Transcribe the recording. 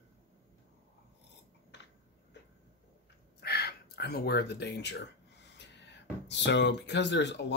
I'm aware of the danger. So because there's a lot